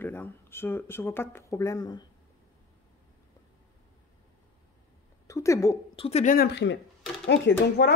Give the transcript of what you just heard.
Là. Je vois pas de problème. Tout est beau, tout est bien imprimé. Ok, donc voilà.